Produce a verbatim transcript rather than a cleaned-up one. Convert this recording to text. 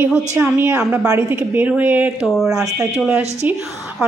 এই হচ্ছে আমি আমরা বাড়ি থেকে বের হয়ে তো রাস্তায় চলে আসছি।